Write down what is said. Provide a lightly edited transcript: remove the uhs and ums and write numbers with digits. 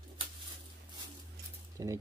Cho nên.